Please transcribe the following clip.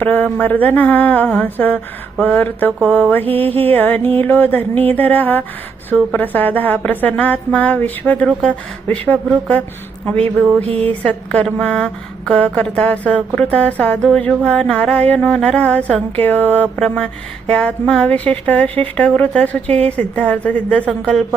प्रमर्दनः संवर्तको वहिः अनिलो धरणीधरः सुप्रसादः प्रसन्नात्मा विश्वभृक् विभूः सत्कर्मा कर्ता सकृत साधुजुहा नारायणो नरः संख्योऽप्रमेयात्मा विशिष्ट शिष्टकृत शुचिः सिद्धार्थ सिद्धसंकल्प.